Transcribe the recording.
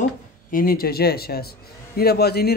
اینی ججهش هست. این را باز اینی.